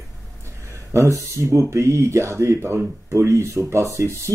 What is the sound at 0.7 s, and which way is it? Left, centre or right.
Speech, right.